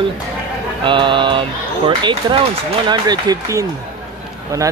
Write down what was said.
For 8 rounds, 115.